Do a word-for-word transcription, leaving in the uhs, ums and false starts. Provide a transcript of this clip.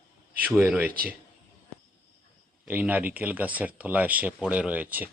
শুয়ে রয়েছে। এই নারিকেল গাছের তলায় সে পড়ে রয়েছে।